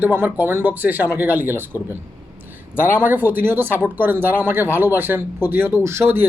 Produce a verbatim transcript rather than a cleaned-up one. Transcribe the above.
আমার কমেন্ট বক্সে এসে আমাকে গালিগালাজ করবেন। যারা আমাকে প্রতিনিয়ত সাপোর্ট করেন, যারা আমাকে ভালোবাসেন, প্রতিনিয়ত উৎসাহ দিয়ে।